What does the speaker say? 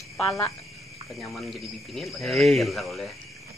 Pala. Kenyaman jadi bibinian pada lakian sakoleh.